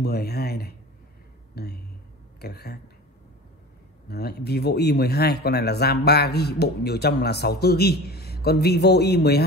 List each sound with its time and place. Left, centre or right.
0.0 s speech: left
4.1 s speech: left